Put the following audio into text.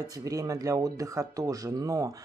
Время для отдыха тоже, но